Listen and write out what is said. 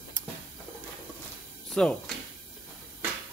So,